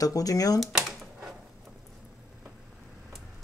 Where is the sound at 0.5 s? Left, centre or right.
Centre.